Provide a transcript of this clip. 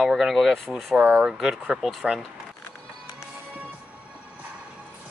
We're gonna go get food for our good crippled friend.